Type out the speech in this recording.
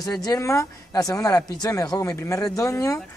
Yerma, la segunda la espichó y me dejó con mi primer retoño.